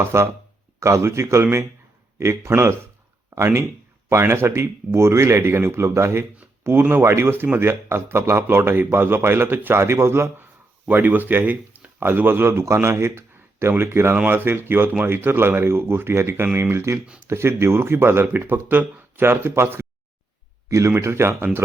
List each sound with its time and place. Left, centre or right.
0.0 s speech: right
0.8 s a man's voice: right
7.0 s speech: right
10.8 s speech: right
12.5 s speech: right
20.7 s speech: right
20.9 s speech: right